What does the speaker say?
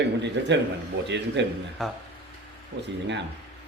งมันสิเทิงๆมันโบสถ์สิเทิงๆนะ ครับ โอ้สีงาม